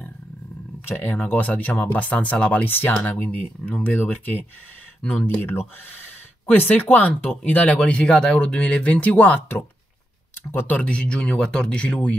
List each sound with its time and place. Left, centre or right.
0.8 s speech: left
2.6 s speech: left
3.0 s speech: left
6.4 s speech: left
10.8 s speech: left